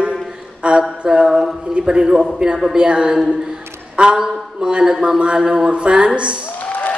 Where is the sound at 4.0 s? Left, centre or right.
Right.